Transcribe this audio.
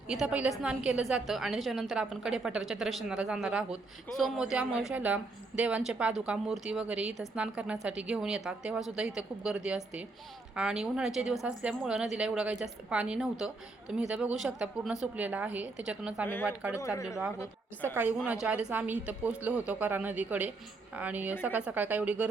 इथं पहिलं स्नान केलं जातं आणि त्याच्यानंतर आपण कडेपठारच्या दर्शनाला जाणार आहोत. सोमवती अमावस्याला देवांचे पादुका, मूर्ती वगैरे इथं स्नान करण्यासाठी घेऊन येतात, तेव्हासुद्धा इथं खूप गर्दी असते. आणि उन्हाळ्याचे दिवस असल्यामुळं नदीला एवढं काही जास्त पाणी नव्हतं. तुम्ही इथं बघू शकता, पूर्ण सुकलेलं आहे. त्याच्यातूनच आम्ही वाट काढत चाललेलो आहोत. सकाळी उन्हाच्या आधीच आम्ही इथं पोहोचलो होतो कऱ्हा नदीकडे आणि सकाळ सकाळ काही एवढी गर्दी.